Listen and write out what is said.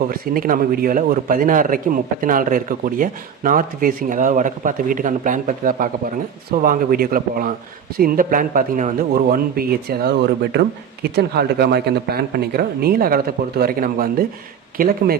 இன்றைக்கி நம்ம வீடியோவில் ஒரு 16.5க்கு 34.5 இருக்கக்கூடிய நார்த் ஃபேஸிங், அதாவது வடக்கு பார்த்த வீட்டுக்கான பிளான் பற்றி தான் பார்க்க போகிறோங்க. ஸோ வாங்க வீடியோக்குள்ளே போகலாம். ஸோ இந்த பிளான் பார்த்தீங்கன்னா வந்து ஒரு 1 BHK, அதாவது ஒரு bedroom kitchen hall இருக்கிற மாதிரி அந்த பிளான் பண்ணிக்கிறோம். நீள அகலத்தை பொறுத்த வரைக்கும் நமக்கு வந்து கிழக்கு மேற்கு.